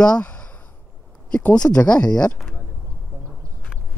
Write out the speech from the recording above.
ये कौन सा जगह है यार?